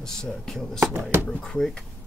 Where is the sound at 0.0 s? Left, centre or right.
Centre.